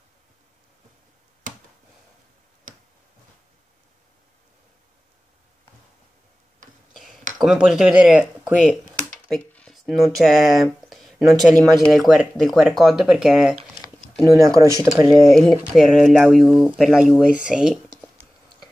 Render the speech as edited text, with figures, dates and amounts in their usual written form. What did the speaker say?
Come potete vedere qui non c'è l'immagine del QR code perché non è ancora uscito per la USA.